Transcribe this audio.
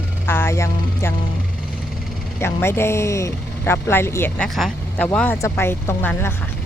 ยังไม่ได้รับรายละเอียดนะคะ แต่ว่าจะไปตรงนั้นแหละค่ะ